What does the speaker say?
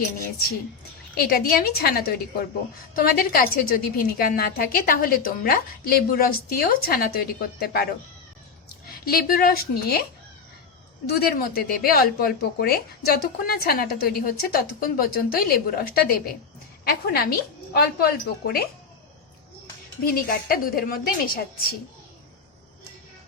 নিয়েছি। এটা দিয়ে আমি ছানা তৈরি করব। তোমাদের কাছে যদি ভিনিগার না থাকে তাহলে তোমরা লেবু রস দিয়েও ছানা তৈরি করতে পারো। লেবু রস নিয়ে দুধের মধ্যে দেবে অল্প অল্প করে, যতক্ষণ না ছানাটা তৈরি হচ্ছে ততক্ষণ পর্যন্তই লেবু রসটা দেবে। এখন আমি অল্প অল্প করে ভিনিগারটা দুধের মধ্যে মেশাচ্ছি।